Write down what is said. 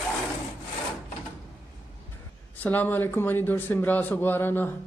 السلام علیکم منی درسیں براس و گوارانا۔